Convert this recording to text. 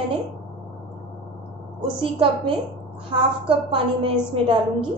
मैंने उसी कप में हाफ कप पानी मैं इसमें डालूंगी।